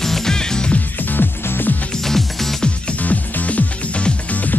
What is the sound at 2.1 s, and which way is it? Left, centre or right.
Music, centre.